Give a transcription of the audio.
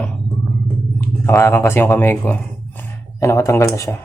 Nakaakang kasi yung kamay ko. Ay, nakatanggal na siya.